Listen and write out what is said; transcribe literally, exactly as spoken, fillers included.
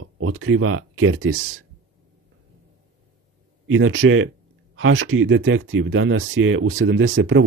Otkriva Kertis. Inače, haški detektiv danas je u sedamdeset prvom.